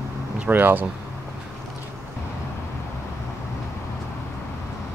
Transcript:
It's pretty awesome.